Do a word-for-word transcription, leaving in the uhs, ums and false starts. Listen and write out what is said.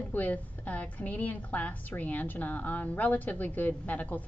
With uh, Canadian class three angina on relatively good medical